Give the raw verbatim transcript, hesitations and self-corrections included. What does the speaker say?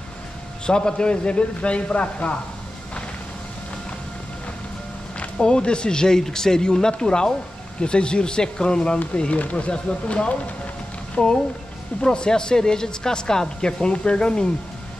Só para ter um exemplo, ele vem para cá. Ou desse jeito que seria o natural, que vocês viram secando lá no terreiro, processo natural, ou o processo cereja descascado, que é com o pergaminho.